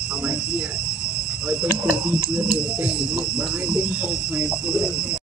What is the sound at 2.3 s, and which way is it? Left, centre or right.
Music, centre.